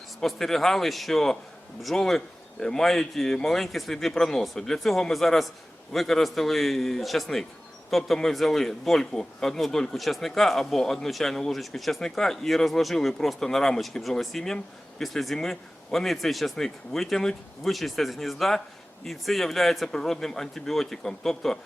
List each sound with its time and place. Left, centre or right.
0.2 s a man's voice: centre